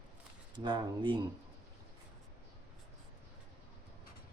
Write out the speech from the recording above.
ล่างวิ่ง